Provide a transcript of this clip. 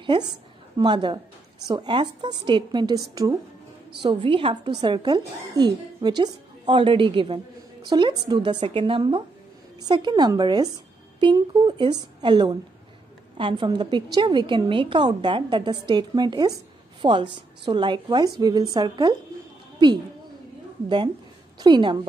His mother. So as the statement is true, so we have to circle E, which is already given. So let's do the second number. Second number is Pinku is alone. And from the picture we can make out that the statement is false. So likewise we will circle P. Then 3 number.